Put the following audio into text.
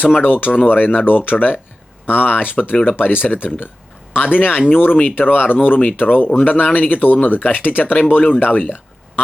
Doctor എന്ന് പറയുന്ന ഡോക്ടറുടെ ആ ആശുപത്രിയുടെ പരിസരത്തുണ്ട്. അതിന് 500 മീറ്ററോ 600 മീറ്ററോ ഉണ്ടെന്നാണ് എനിക്ക് തോന്നുന്നത്. കഷ്ടിച്ചത്രയും പോലും ഉണ്ടാവില്ല.